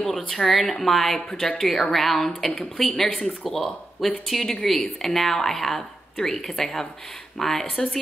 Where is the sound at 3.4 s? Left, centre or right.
Centre.